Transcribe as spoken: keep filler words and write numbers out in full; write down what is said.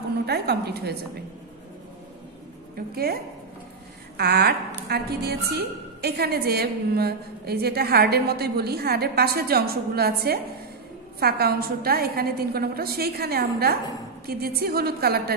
সম্পূর্ণটাই কমপ্লিট হয়ে যাবে। ওকে, আর আর কি দিয়েছি এখানে যে এই যে এটা হার্ডের মতোই বলি, হার্ডের পাশের যে অংশগুলো আছে ফাঁকা অংশটা, এখানে তিন কোনা ফোঁটা, সেইখানে আমরা কি দিচ্ছি হলুদ কালারটা।